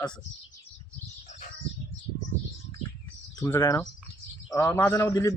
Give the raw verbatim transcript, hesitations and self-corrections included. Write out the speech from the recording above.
असं. तुमचं काय नाव? अं, माझं नाव दिलीप.